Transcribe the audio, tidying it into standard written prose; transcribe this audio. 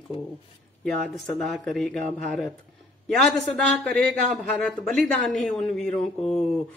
को। याद सदा करेगा भारत, याद सदा करेगा भारत बलिदानी उन वीरों को।